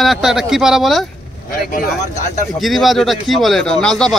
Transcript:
একটা এটা কি পাড়া বলে? গিরিবাজ, ওটা কি বলে এটা? নাজরা।